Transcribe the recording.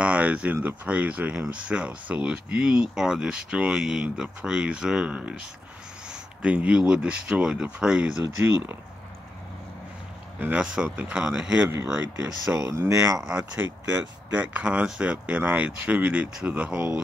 Is in the praiser himself. So if you are destroying the praisers, then you will destroy the praise of Judah. And that's something kind of heavy right there. So now I take that concept and I attribute it to the whole